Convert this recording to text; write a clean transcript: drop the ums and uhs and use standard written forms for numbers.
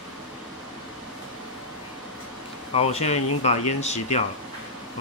好，我现在已经把烟洗掉了。